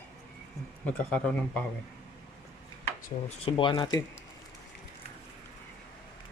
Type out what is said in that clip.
Magkakaroon ng power. So, susubukan natin.